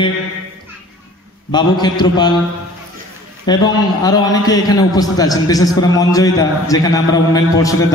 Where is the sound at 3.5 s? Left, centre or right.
Centre.